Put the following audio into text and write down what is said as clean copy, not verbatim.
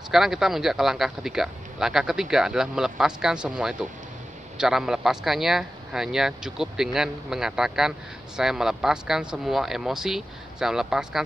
Sekarang kita menginjak ke langkah ketiga. Langkah ketiga adalah melepaskan semua itu. Cara melepaskannya hanya cukup dengan mengatakan, saya melepaskan semua emosi, saya melepaskan.